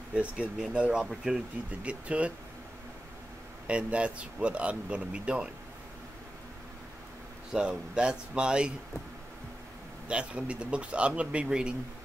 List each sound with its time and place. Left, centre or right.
0.1 s speech: centre
3.6 s speech: centre
7.5 s speech: centre
10.0 s speech: centre